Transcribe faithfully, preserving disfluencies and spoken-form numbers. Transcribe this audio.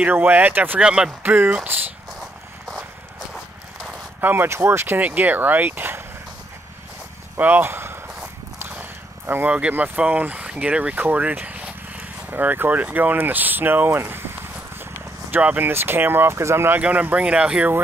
Are wet. I forgot my boots. How much worse can it get, right? Well, I'm gonna get my phone and get it recorded. I record it going in the snow and dropping this camera off because I'm not gonna bring it out here.